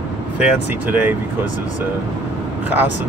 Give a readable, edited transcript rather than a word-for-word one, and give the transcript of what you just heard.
Fancy today because it's a chassan.